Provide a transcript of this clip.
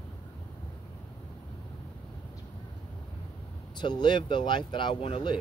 To live the life that I want to live.